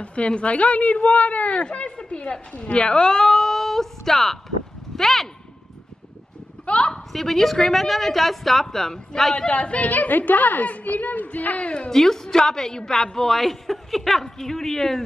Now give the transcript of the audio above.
Finn's like, I need water. Finn tries to beat up Peanut. Yeah, oh, stop. Finn! Oh. See, when you scream at them, it does stop them. No, it doesn't. It does. I've seen them do. You stop it, you bad boy. Look at how cute he is.